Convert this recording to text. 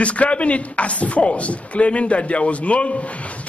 Describing it as false, claiming that there was no